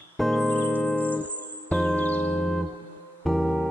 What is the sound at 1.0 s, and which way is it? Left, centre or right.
Music, left.